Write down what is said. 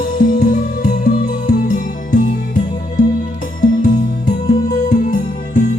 (no speech)